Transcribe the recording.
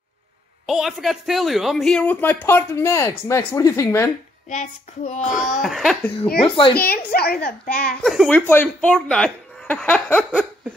Oh, I forgot to tell you, I'm here with my partner Max. Max, what do you think, man? That's cool. Your skins are the best. We're playing Fortnite.